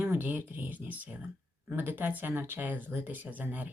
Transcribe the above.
Ньому діють різні сили. Медитація навчає злитися з енергією.